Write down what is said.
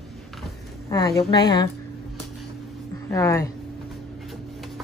À, dục đây hả? Rồi.